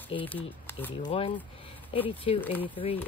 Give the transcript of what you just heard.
80, 81, 82, 83,